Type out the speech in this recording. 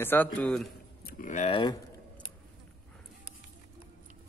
É só tudo. É.